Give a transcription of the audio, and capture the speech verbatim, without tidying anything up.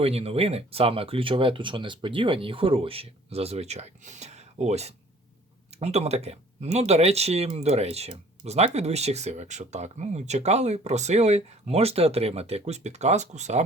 Новини, саме ключове тут, що несподівані і хороші зазвичай. Ось. Ну, тому таке. Ну, до речі, до речі, знак від вищих сил, якщо так. Ну, чекали, просили, можете отримати якусь підказку саме.